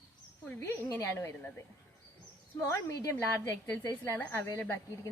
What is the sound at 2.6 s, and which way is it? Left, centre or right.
Speech, left.